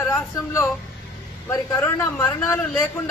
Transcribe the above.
రాష్ట్రంలో మరి కరోనా మరణాలు లేకుండా.